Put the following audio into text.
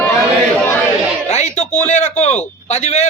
రైతు కూలీలకు 10,000.